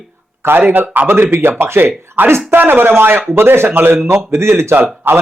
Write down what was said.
കാര്യങ്ങൾ അവതരിപ്പിക്കാം. പക്ഷേ അടിസ്ഥാനപരമായ ഉപദേശങ്ങളിൽ നിന്നും വ്യതിചലിച്ചാൽ അവൻ